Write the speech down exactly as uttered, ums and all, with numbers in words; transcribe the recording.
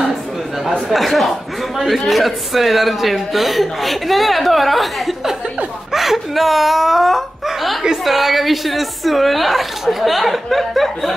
Scusa, aspetta. Il cazzone d'argento? No. Non era d'oro? No! Questa non la capisce nessuno.